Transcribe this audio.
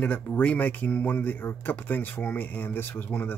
Ended up remaking one of the, or a couple things for me, and this was one of the